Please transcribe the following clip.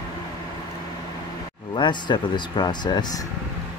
The last step of this process.